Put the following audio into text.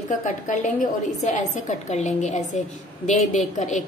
का कट कर लेंगे और इसे ऐसे कट कर लेंगे, ऐसे देख देख कर एक।